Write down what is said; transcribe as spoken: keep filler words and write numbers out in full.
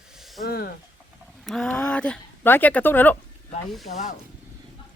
เออ อ่าเจ้ร้อยเก็บกระตุกหน่อยลูก บางทีก็ว่า